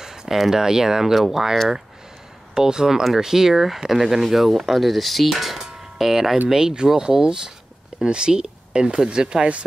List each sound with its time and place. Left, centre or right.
0.0 s speech: centre
5.7 s a sound: centre
6.5 s speech: centre